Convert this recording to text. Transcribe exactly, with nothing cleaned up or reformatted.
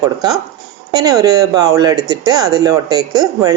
കൊടുക്കാം. ഇനി ഒരു ബൗളെടുത്തിട്ട് അതിലോട്ടേക്ക്.